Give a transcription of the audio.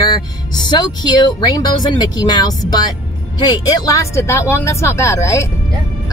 So cute, rainbows and Mickey Mouse, but hey, it lasted that long. That's not bad, right? Yeah.